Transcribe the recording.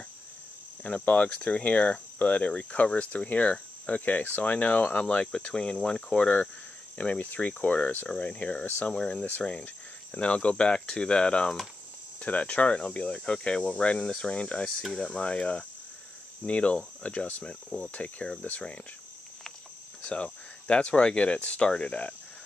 And it bogs through here, but it recovers through here. Okay, so I know I'm like between 1/4 and maybe 3/4 or right here or somewhere in this range. And then I'll go back to that chart and I'll be like, okay, well, right in this range I see that my needle adjustment will take care of this range. So that's where I get it started at.